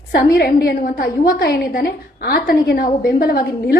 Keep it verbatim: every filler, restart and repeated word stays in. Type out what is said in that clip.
Sameer M D ಅನ್ನುವಂತಹ ಯುವಕ ಏನಿದ್ದಾನೆ, ಆತನಿಗೆ ನಾವು ಬೆಂಬಲವಾಗಿ ನಿಲ್ಲ.